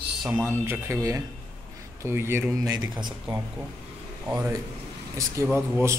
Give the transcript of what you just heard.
सामान रखे हुए हैं, तो ये रूम नहीं दिखा सकता हूँ आपको। और इसके बाद वॉश।